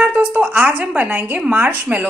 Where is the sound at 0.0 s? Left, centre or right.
Right.